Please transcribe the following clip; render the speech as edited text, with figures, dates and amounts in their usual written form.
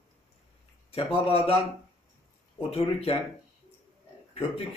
Tepebağ'dan otururken Köklü.